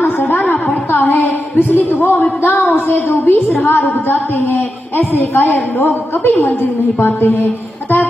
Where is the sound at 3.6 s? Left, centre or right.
Left.